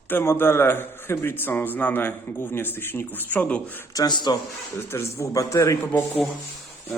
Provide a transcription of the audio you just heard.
Te modele hybrid są znane głównie z tych silników z przodu, często też z dwóch baterii po boku.